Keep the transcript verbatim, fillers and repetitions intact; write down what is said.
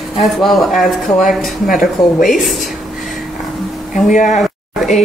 as well as collect medical waste. Um, and we have a